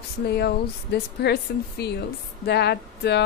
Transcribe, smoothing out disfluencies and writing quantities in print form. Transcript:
Leos, this person feels that